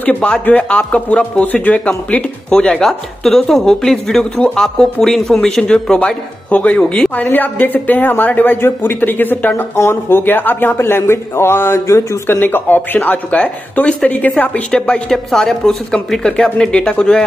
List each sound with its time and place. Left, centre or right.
0.0 s speech: left
2.7 s speech: centre
6.5 s speech: left
6.8 s speech: centre
7.2 s a woman's voice: left
9.8 s speech: left
10.8 s a woman's voice: left
13.3 s speech: left
15.0 s speech: centre
16.2 s speech: centre